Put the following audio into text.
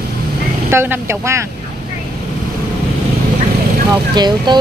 Tư 50 ha. 1,4 triệu.